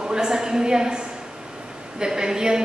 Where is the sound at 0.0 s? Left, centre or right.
Centre.